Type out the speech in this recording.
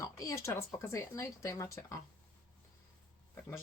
No i jeszcze raz pokazuję. No i tutaj macie, o, tak.